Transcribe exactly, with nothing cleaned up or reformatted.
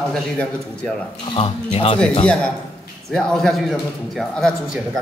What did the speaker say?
凹下去这样就涂胶了。啊，你啊，这个也一样啊，只要凹下去就是涂胶，啊，它煮起来就刚。